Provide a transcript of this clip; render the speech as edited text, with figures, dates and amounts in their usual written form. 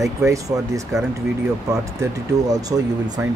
Likewise, for this current video part 32 also you will find